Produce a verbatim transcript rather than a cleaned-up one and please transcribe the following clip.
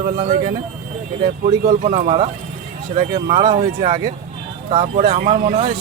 পারলাম এখানে এটা পরিকল্পনা মারা, সেটাকে মারা হয়েছে আগে, তারপরে আমার মনে হয়।